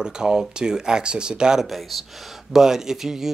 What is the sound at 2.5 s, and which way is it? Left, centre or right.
Speech, centre.